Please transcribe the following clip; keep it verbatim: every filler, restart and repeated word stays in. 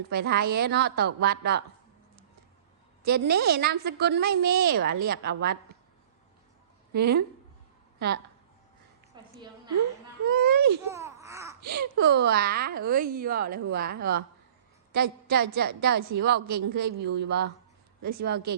ไปไทยเนาะตอกบัตรเนาะ เจนนี่นามสกุลไม่มีว่ะเรียกเอาวัด หือ ฮะ ไปเชียงไหนนะ เฮ้ย หัวเฮ้ยเว่าเลยหัวบ่ เจ้าเจ้าเจ้าเจ้าสีเว่าเก่งคือไอ้วิวอยู่บ่หรือสีเว่าเก่ง